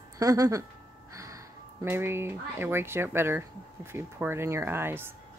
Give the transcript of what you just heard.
Maybe it wakes you up better if you pour it in your eyes.